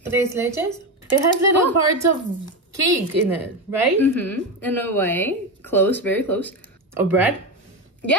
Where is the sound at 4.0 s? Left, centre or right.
Centre.